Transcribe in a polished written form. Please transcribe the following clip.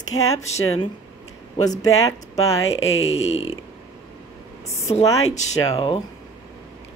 Caption was backed by a slideshow.